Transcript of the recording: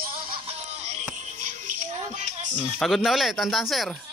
Pagod na ulit ang dancer.